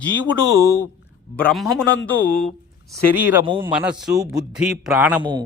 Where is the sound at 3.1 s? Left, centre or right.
Centre.